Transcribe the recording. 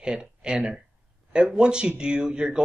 Hit enter. And once you do, you're going